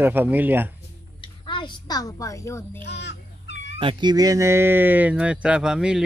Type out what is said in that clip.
Nuestra familia. Ahí estamos pabellones. Aquí viene nuestra familia.